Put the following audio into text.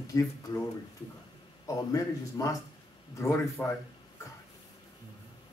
Give glory to God. Our marriages must glorify God.